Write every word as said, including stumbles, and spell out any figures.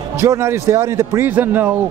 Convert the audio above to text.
Journalists, they are in the prison now.